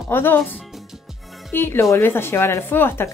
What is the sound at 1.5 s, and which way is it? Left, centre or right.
Speech, left.